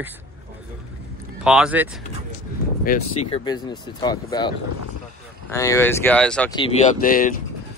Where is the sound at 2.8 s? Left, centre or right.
Left.